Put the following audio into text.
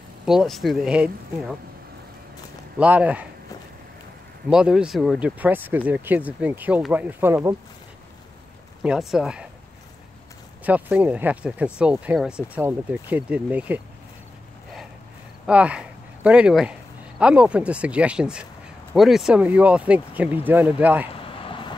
Bullets through the head, you know. A lot of mothers who are depressed because their kids have been killed right in front of them. You know, it's a tough thing to have to console parents and tell them that their kid didn't make it. But anyway, I'm open to suggestions. What do some of you all think can be done about